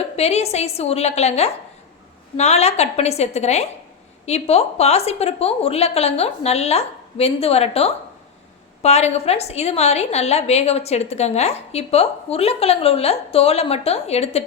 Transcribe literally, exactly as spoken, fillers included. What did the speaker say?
பெரிய சைஸ் உருளைக்கிழங்க நாலாக கட் பண்ணி சேர்த்துக்கிறேன். இப்போது பாசிப்பருப்பும் உருளைக்கிழங்கும் நல்லா வெந்து வரட்டும். பாருங்கள் ஃப்ரெண்ட்ஸ், இது மாதிரி நல்லா வேக வச்சு எடுத்துக்கோங்க. இப்போது உருளைக்கிழங்குல உள்ள தோலை மட்டும் எடுத்துட்டு.